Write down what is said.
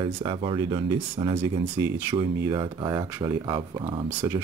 Guys, I've already done this, and as you can see, it's showing me that I actually have suggestions.